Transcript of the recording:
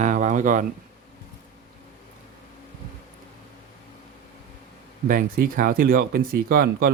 วางไว้ก่อน แบ่งสีขาวที่เหลือออกเป็น4ก้อนก้อน